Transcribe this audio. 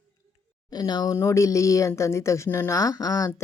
ನಾವು ನೋಡಿಲ್ಲಿ ಅಂತಂದಿದ ತಕ್ಷಣ ಹಾಂ ಅಂತ.